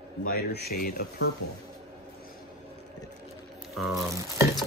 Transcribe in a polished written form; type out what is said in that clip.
Lighter shade of purple.